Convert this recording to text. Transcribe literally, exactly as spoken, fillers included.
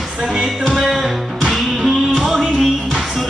संगीत में मोहिनी।